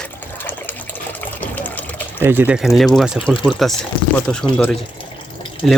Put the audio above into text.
এই যে দেখেন লেবু গাছে ফুল ফুটতাছে, কত সুন্দর। এই যে।